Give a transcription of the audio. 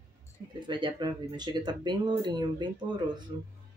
Não sei se vai dar pra ver, mas chega a tá bem lourinho, bem poroso.